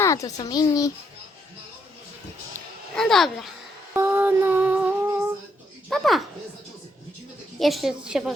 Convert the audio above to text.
A, to są inni. No dobra. O, no. Papa. Jeszcze się.